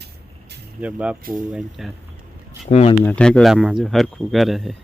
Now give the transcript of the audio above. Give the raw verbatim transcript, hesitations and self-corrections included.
જો બાપુ અહીં કુંવરના ઢગલામાં જો હરખું કરે છે.